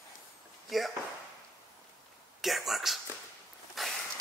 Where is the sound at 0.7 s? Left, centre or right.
Centre.